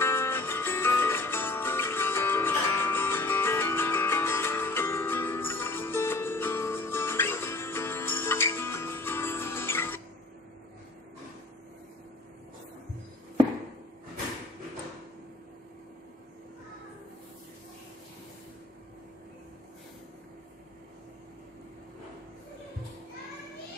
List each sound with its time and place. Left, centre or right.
0.0 s music: centre